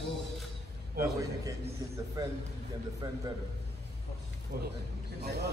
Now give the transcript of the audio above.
That way you can defend better.